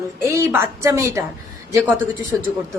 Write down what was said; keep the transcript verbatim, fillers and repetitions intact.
এই বাচ্চা মেয়েটার যে কত কিছু সহ্য করতে।